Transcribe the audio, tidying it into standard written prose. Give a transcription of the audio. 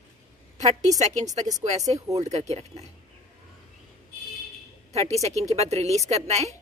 30 seconds तक इसको ऐसे होल्ड करके रखना है। 30 सेकेंड के बाद रिलीज करना है।